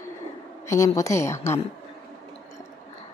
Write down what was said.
Anh em có thể ngắm.